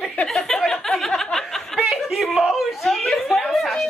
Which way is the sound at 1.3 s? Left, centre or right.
Centre.